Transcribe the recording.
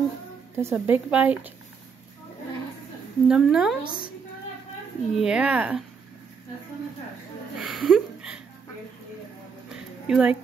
That's a big bite. Num nums? Yeah. You like